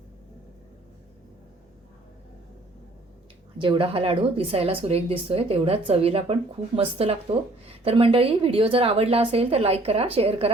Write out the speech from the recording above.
जेवढा हा लाडू दिसायला सुरेख दिसतोय तेवढा चवीला पण खूप मस्त लागतो. तर मंडळी, व्हिडिओ जर आवडला असेल तर लाईक करा, शेअर करा.